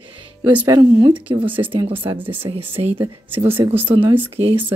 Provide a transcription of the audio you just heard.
Eu espero muito que vocês tenham gostado dessa receita. Se você gostou, não esqueça.